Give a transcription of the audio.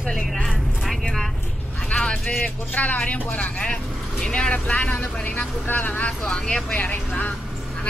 சொல்லிக்கிறேன். தேங்க்யூண்ணா. அண்ணா வந்து குற்றாலம் வரையும் போகிறாங்க. என்னோட பிளான் வந்து பார்த்தீங்கன்னா குற்றாலம் தான். ஸோ அங்கேயே போய் இறங்கிக்கலாம். ஆனால்